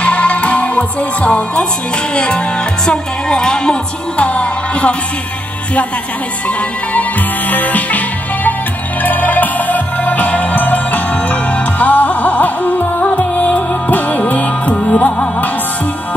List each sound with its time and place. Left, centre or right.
0.0 s music: left
2.9 s speech: centre
4.2 s music: left
6.9 s music: left
9.0 s music: left